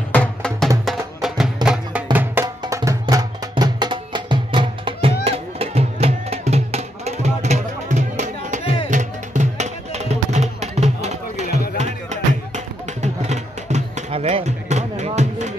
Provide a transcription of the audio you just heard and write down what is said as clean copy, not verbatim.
अरे।